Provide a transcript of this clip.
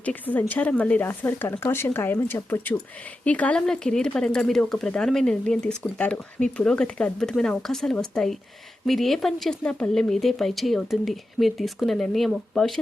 సంచారం మళ్ళీ రాశివారి కనకవర్షం ఖాయమని చెప్పొచ్చు. ఈ కాలంలో కెరీర్ పరంగా మీరు ఒక ప్రధానమైన నిర్ణయం తీసుకుంటారు. మీ పురోగతికి అద్భుతమైన అవకాశాలు వస్తాయి. మీరు ఏ పని చేసినా పనులు మీదే పైచేయి అవుతుంది. మీరు తీసుకున్న నిర్ణయం భవిష్యత్.